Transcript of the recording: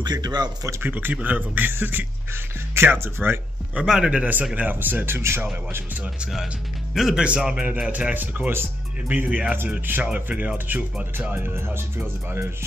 Who kicked her out, but fuck the people keeping her from captive, right? A reminder that that second half was said to Charlotte while she was still in disguise. There's a big salamander that attacks, and of course, immediately after Charlotte figured out the truth about Natalya and how she feels about her,